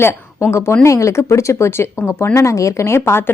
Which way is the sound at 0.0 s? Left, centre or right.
Left.